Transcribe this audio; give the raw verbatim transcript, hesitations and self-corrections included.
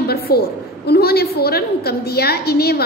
Number four, उन्होंने फ़ौरन हुक्म दिया, इन्हें।